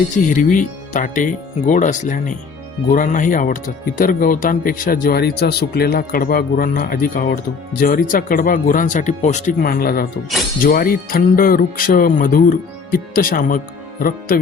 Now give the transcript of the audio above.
ज्वारीची हिरवी ताटे गोड असल्याने गुरांनाही आवडतात. इतर गवतांपेक्षा ज्वारीचा सुकलेला कडबा गुरांना अधिक आवडतो. ज्वारीचा कडबा गुरांसाठी पौष्टिक मानला जातो. ज्वारी थंड, रुक्ष, मधुर, पित्तशामक, रक्त.